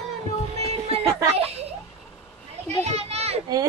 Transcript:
Ano, may malaki. Halika na.